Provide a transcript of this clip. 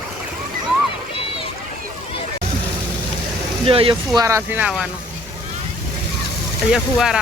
જો અહીંયા ફુવારાથી નાવાનું, અહીંયા ફુવારા.